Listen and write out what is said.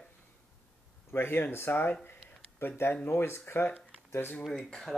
Right here on the side, but that noise cut doesn't really cut.